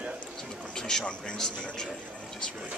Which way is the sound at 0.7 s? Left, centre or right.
Centre.